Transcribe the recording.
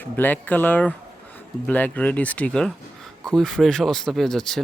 Black colour, black red sticker, খুবই fresh অবস্থা পেয়ে যাচ্ছেন।